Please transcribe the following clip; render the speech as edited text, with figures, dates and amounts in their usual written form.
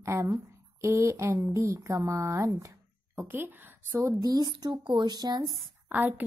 M A N D, command. Okay, so these two questions are